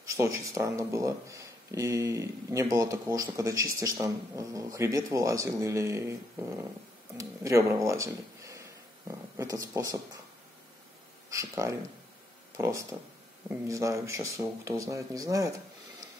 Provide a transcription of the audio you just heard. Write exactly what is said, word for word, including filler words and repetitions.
Что очень странно было. И не было такого, что когда чистишь, там хребет вылазил или ребра вылазили. Этот способ шикарен. Просто. Не знаю, сейчас его кто знает, не знает.